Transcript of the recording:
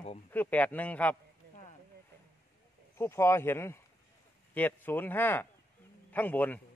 ผม คือ 81 ครับ ค่ะ ผู้พอเห็น 705 ทั้งบน